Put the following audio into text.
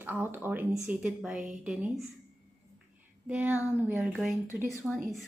Out or initiated by Denise. Then we are going to this one is